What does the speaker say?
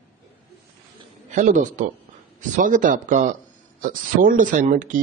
Hello दोस्तों, स्वागत है आपका सोल्ड असाइनमेंट की।